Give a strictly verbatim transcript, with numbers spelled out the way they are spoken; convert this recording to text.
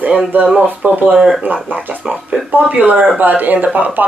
In the most popular, not, not just most popular, but in the po-